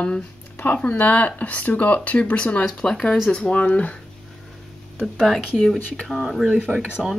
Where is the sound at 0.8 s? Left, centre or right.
Left.